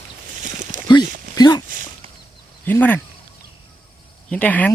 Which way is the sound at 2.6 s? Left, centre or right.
Centre.